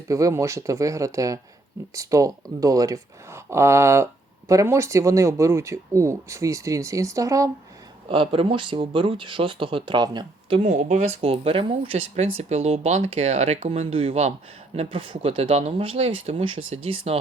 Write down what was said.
Ви можете виграти 100 доларів. А переможці вони оберуть у своїй сторінці Instagram, а переможців оберуть 6 травня. Тому обов'язково беремо участь. В принципі, лоубанки рекомендую вам не профукати дану можливість, тому що це дійсно.